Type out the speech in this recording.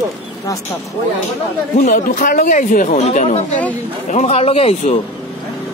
রাস্তা। তুমি কার লগে আইছো এখন কেন? এখন কার লগে আইছো?